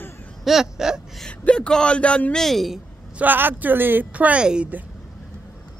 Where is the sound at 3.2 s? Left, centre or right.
Right.